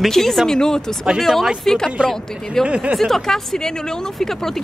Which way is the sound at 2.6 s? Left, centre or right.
Right.